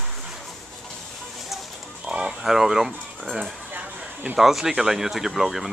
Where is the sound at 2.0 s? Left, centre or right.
Centre.